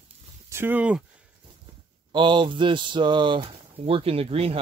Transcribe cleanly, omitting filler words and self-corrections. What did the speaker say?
To all of this work in the greenhouse.